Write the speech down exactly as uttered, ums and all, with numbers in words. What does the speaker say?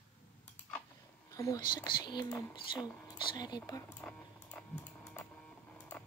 Almost six A M I'm so excited, bro.